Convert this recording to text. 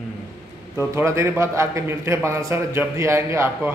तो थोड़ा देर बाद आके मिलते हैं बानसर, जब भी आएंगे आपको।